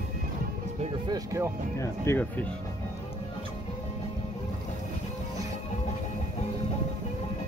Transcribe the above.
It's bigger fish, Kill. Yeah, bigger fish.